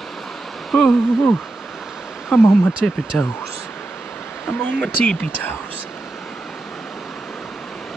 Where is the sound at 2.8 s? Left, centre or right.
Centre.